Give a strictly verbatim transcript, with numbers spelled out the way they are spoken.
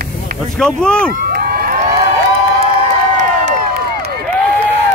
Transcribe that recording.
Let's go blue!